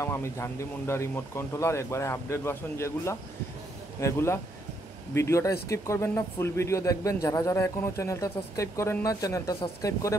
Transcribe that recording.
আমি ঝান্ডি Munda remote controller, একবারে update version যেগুলা, এগুলা। ভিডিওটা স্কিপ করবেন না, ফুল ভিডিও দেখবেন। যারা যারা এখনও চ্যানেলটা সাবস্ক্রাইব করেন না, চ্যানেলটা সাবস্ক্রাইব করে।